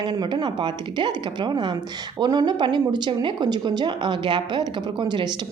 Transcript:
மட்டும் நான் பார்த்துக்கிட்டு அதுக்கப்புறம் நான் ஒன்று ஒன்று பண்ணி முடிச்ச உடனே கொஞ்சம் கொஞ்சம் கேப்பு, அதுக்கப்புறம் கொஞ்சம் ரெஸ்ட்.